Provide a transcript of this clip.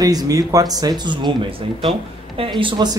3.400 lumens, né? Então, isso você